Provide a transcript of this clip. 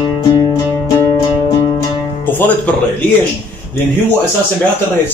قفلت بالري، ليش؟ لأن هو أساسا بيات الري.